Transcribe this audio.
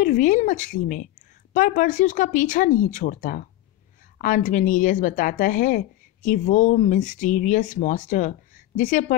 फिर व्हेल मछली में, पर पर्सी उसका पीछा नहीं छोड़ता। अंत में नीरियस बताता है कि वो मिस्टीरियस मॉन्स्टर जिसे